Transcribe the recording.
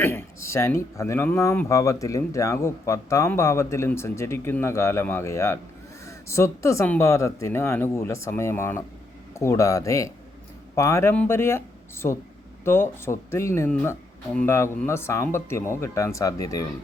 ശനി 11-ാം ഭാവത്തിലും രാഹു 10-ാം ഭാവത്തിലും സഞ്ചരിക്കുന്ന കാലമാകയാൽ സ്വത്ത് സമ്പാദത്തിന് അനുകൂല സമയമാണ്. കൂടാതെ പാരമ്പര്യ സ്വത്തോ സ്വത്തിൽ നിന്ന് ഉണ്ടാകുന്ന സാമ്പത്തികമോ കിട്ടാൻ സാധ്യതയുണ്ട്.